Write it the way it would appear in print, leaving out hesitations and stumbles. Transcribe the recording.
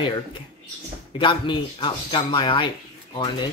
It got me out, got my eye on it.